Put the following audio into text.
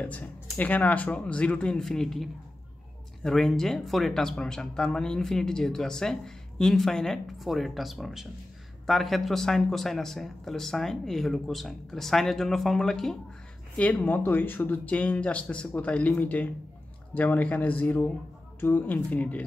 আছে। এখানে আসো, 0 টু ইনফিনিটি রেঞ্জে ফোরিয়ার ট্রান্সফরমেশন, তার মানে ইনফিনিটি যেহেতু আছে, infinite Fourier transformation. তার ক্ষেত্রে সাইন কোসাইন আছে, তাহলে সাইন, এই হলো কোসাইন। তাহলে সাইনের জন্য ফর্মুলা কি? এর মতোই, শুধু চেঞ্জ আসতেছে কোথায়? লিমিটে। যেমন এখানে 0 টু ইনফিনিটি।